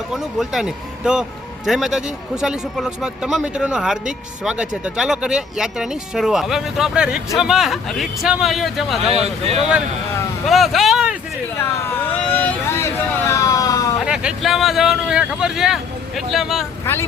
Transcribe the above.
કોનું બોલતા નહીં. તો જય માતાજી, ખુશાલી સુપર વ્લોગ્સમાં તમામ મિત્રોનું હાર્દિક સ્વાગત છે. તો ચાલો કરીએ યાત્રાની શરૂઆત. હવે મિત્રો, આપણે રિક્ષામાં અયોધ્યામાં જવાનું છે, બરોબર? બોલો જય શ્રી રામ. અને કેટલામાં જવાનું છે ખબર છે? કેટલામાં? ખાલી.